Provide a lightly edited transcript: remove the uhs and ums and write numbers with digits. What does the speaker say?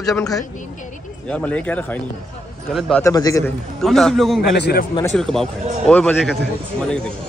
जामुन खाए? यार मैं लेके आया था, खाई नहीं। गलत बात है, मजे के थे। तू बता। लोगों को मैंने सिर्फ कबाब खाया। ओए मजे के थे। मजे के थे।